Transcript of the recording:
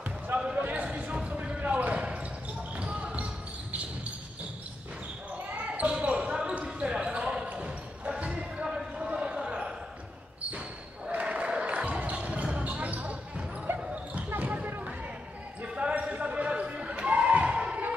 Trzeba ciężki rzut sobie wybrałem. Trzeba wrócić teraz, no. Jak się nie chce trafiać, to trzeba grać. Nie staraj się zabierać piłki.